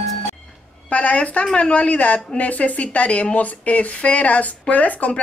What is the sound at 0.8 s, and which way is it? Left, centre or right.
A woman's voice, left.